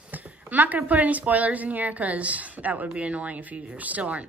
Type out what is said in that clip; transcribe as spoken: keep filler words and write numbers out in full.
I'm not gonna put any spoilers in here because that would be annoying if you still aren't.